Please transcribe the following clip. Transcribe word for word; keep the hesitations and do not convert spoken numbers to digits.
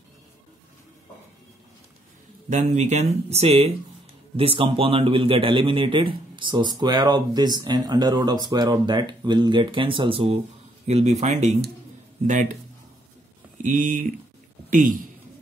Then we can say this component will get eliminated. So square of this and under root of square of that will get cancelled. So you'll be finding that E T.